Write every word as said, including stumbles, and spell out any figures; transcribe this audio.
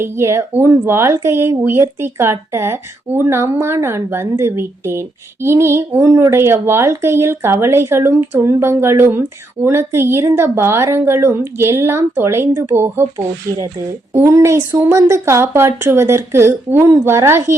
செய்ய, உன் வாழ்க்கையை உயர்த்தி காட்ட உன் அம்மா நான் வந்து விட்டேன். இனி உன்னுடைய வாழ்க்கையில் கவலைகளும் துன்பங்களும் உனக்கு இருந்த பாரங்களும் எல்லாம் தொலைந்து போக போகிறது. உன்னை சுமந்து காப்பாற்றுவதற்கு உன் வராகி.